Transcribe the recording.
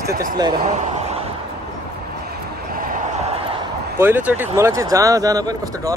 त्यस्तो लागिरहेछ। पहिलोचोटि मलाई चाहिँ जहाँ जान पनि कस्तो डर।